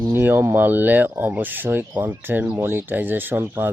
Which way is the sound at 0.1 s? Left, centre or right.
Right.